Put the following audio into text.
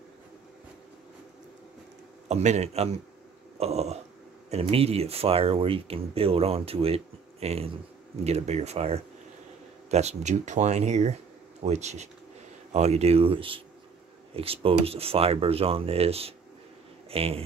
A minute, an immediate fire where you can build onto it and get a bigger fire. Got some jute twine here, which all you do is expose the fibers on this and